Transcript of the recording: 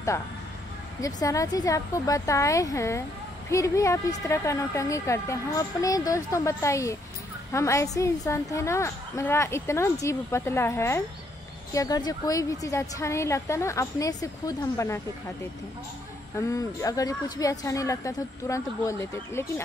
जब सारा चीज़ आपको बताए हैं फिर भी आप इस तरह का नौटंकी करते हैं। हम अपने दोस्तों बताइए, हम ऐसे इंसान थे ना, मेरा इतना जीभ पतला है कि अगर जो कोई भी चीज़ अच्छा नहीं लगता ना, अपने से खुद हम बना के खाते थे। हम अगर जो कुछ भी अच्छा नहीं लगता था तो तुरंत बोल देते थे। लेकिन।